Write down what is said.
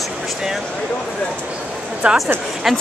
Superstand. That's awesome. And